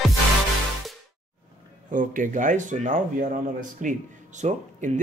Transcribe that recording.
Okay guys, so now we are on our screen. So in